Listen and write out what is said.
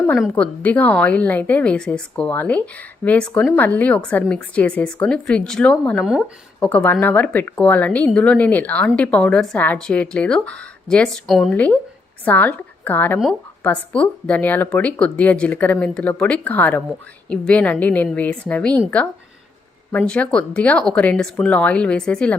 మనం కొద్దిగా ఆయిల్ని అయితే వేసేసుకోవాలి. వేసుకొని మళ్ళీ ఒకసారి మిక్స్ చేసేసుకొని ఫ్రిడ్జ్లో మనము ఒక 1 అవర్ పెట్టుకోవాలండి. ఇందులో నేను ఎలాంటి పౌడర్స్ యాడ్ చేయట్లేదు. Just only salt, కారము, పసుపు, ధనియాల పొడి, కొద్దిగా జీలకర్ర మెంతుల పొడి, కారము, ఇవేనండి నేను వేసినవి. ఇంకా మంచిగా కొద్దిగా ఒక 2 స్పూన్ల ఆయిల్ వేసేసి ఇలా.